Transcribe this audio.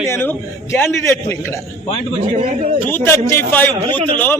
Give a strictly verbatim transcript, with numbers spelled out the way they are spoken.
నేను క్యాండిడేట్ని ఇక్కడ two thirty five booth లో.